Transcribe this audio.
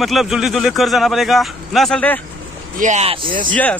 मतलब जल्दी जल्दी कर जाना पड़ेगा ना सालदे? Yes. Yes.